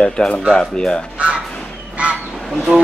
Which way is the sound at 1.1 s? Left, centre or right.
Right.